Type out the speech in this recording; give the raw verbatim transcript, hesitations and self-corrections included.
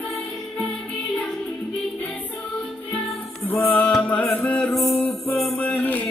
वामन रूप.